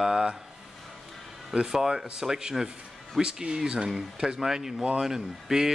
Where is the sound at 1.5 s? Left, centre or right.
Centre.